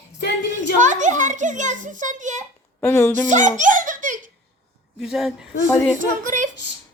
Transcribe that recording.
Sen benim canını Hadi herkes gelsin sen diye. Ben öldüm ya. Sen diye öldürdük. Güzel. Hadi. Son Griff.